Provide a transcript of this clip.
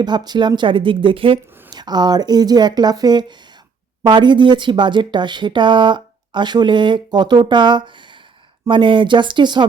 ভাবছিলাম চারিদিক দেখে। আর এই যে এক লাফে বাড়িয়ে দিয়েছি বাজেটটা, সেটা আসলে কতটা মানে জাস্টিস হবে।